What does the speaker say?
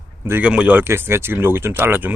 근데 이게 뭐 10개 있으니까 지금 여기 좀 잘라주면.